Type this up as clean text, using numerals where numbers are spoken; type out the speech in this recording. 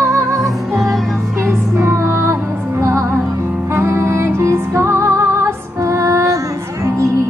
His law is love, and his gospel is peace.